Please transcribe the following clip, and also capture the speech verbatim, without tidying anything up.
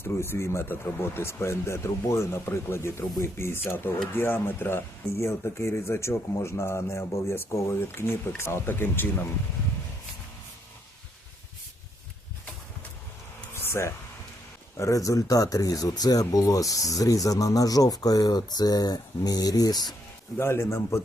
Свій метод роботи з П Н Д трубою на прикладі труби п'ятдесятого діаметра. Є отакий різачок, можна не обов'язково від Кніпекс, а отаким чином все. Результат різу. Це було зрізано ножовкою, це мій різ. Далі нам потрібно